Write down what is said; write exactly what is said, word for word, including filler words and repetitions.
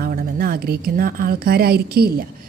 ആവണമെന്ന് ആഗ്രഹിക്കുന്ന ആൾക്കാരായിരിക്കേയില്ല.